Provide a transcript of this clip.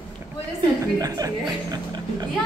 मुझे सेल्फी नहीं चाहिए।